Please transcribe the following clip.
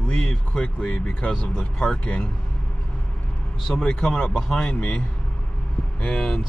Leave quickly because of the parking. Somebody coming up behind me, and